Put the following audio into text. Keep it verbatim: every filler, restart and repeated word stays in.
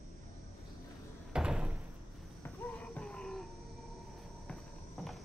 (no speech)